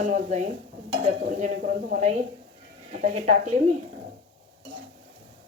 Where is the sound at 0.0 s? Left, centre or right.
Right.